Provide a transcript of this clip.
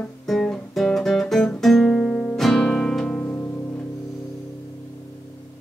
(no speech)